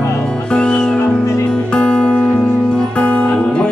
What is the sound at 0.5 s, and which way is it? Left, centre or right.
Music, centre.